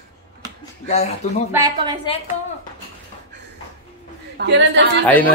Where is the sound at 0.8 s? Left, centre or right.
Left.